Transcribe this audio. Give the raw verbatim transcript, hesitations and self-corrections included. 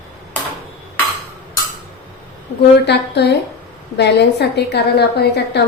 गूळ टाकतोय बॅलन्ससाठी, कारण आपण याच्यात.